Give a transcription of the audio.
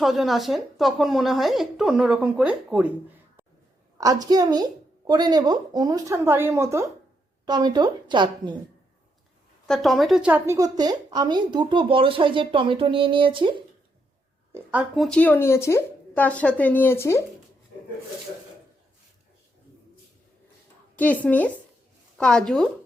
স্বজন আসেন তখন মনে হয় একটু অন্যরকম করে করি। আজকে আমি করে নেব অনুষ্ঠান বাড়ির মতো টমেটোর চাটনি। তা টমেটোর চাটনি করতে আমি দুটো বড় সাইজের টমেটো নিয়ে নিয়েছি আর কুচিও নিয়েছি, তার সাথে নিয়েছি কিশমিশ, কাজু।